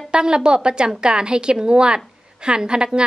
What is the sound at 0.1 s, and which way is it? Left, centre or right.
Speech, right.